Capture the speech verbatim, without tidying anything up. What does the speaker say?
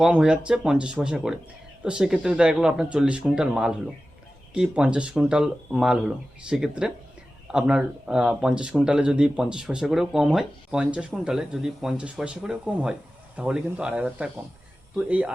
কম হয়ে যাচ্ছে পঞ্চাশ পয়সা করে। তো সেক্ষেত্রে দেখা গেলো আপনার চল্লিশ কুইন্টাল মাল হলো কি পঞ্চাশ কুইন্টাল মাল হলো, সেক্ষেত্রে আপনার পঞ্চাশ কুইন্টালে যদি পঞ্চাশ পয়সা করেও কম হয়, পঞ্চাশ কুইন্টালে যদি পঞ্চাশ পয়সা করেও কম হয়, তাহলে কিন্তু আড়াই হাজার টাকা কম। তো এই।